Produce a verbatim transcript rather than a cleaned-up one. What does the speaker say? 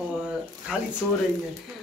और खाली सो रही है।